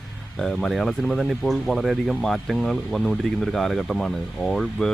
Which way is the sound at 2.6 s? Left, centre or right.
Centre.